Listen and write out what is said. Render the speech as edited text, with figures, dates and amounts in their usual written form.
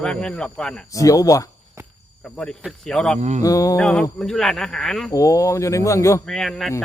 ว่าเงินรอบก่อนน่ะ เสียวบ่ กับบ่ได้คิดเสียวดอก โอ้ แล้วมันอยู่ร้านอาหาร โอ้มันอยู่ในเมืองอยู่ แม่นนะ